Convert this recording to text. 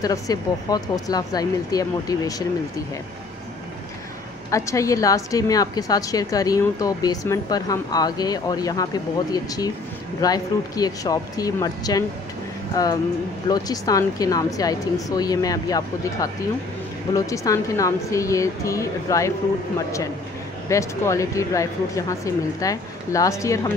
तरफ से बहुत हौसला अफजाई मिलती है, मोटिवेशन मिलती है। अच्छा, ये लास्ट डे मैं आपके साथ शेयर कर रही हूँ। तो बेसमेंट पर हम आ गए और यहाँ पे बहुत ही अच्छी ड्राई फ्रूट की एक शॉप थी, मर्चेंट बलोचिस्तान के नाम से I think so. ये मैं अभी आपको दिखाती हूँ। बलोचिस्तान के नाम से ये थी dry fruit merchant, best quality dry fruit यहाँ से मिलता है। लास्ट ईयर हम।